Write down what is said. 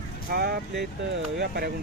हा आपल्या इथं व्यापाऱ्याकडून.